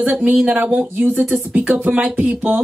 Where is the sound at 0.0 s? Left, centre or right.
Right.